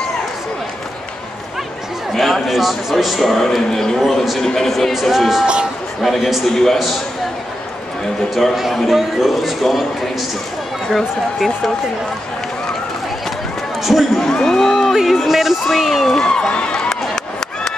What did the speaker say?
Madden has co-starred in New Orleans independent films such as Ran Against the U.S. and the dark comedy Girls Gone Gangsta. Girls Gone Gangsta. Swing! Ooh, he's made him swing.